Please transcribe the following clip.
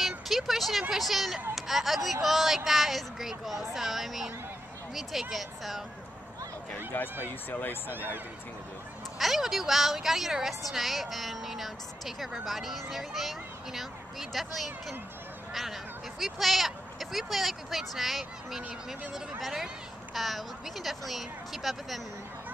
Keep pushing and pushing. An ugly goal like that is a great goal. So, I mean, we take it. So. Okay, you guys play UCLA Sunday. How do you think the team will do? I think we'll do well. We got to get our rest tonight and, you know, just take care of our bodies and everything. You know, we definitely can, I don't know. If we play like we played tonight, I mean, maybe a little bit better, we can definitely keep up with them.